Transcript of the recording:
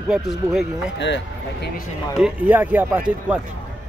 Os borreguinhos, né? É, aqui em maior. E aqui a partir de quanto?